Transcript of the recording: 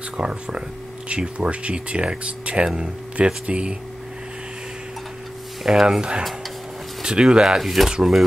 Card for a GeForce GTX 1050. And to do that, you just remove